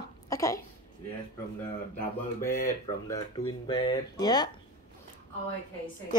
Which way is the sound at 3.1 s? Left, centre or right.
Centre.